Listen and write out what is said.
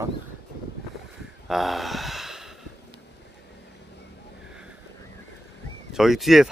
아, 저기 뒤에.